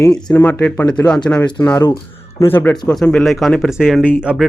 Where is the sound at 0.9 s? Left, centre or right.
Centre.